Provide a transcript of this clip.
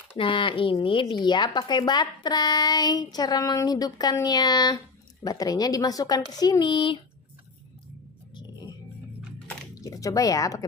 Nah, ini dia pakai baterai. Cara menghidupkannya. Baterainya dimasukkan ke sini. Oke. Kita coba ya pakai.